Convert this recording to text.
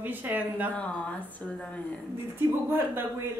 Vicenda. No, assolutamente. Del tipo guarda quella.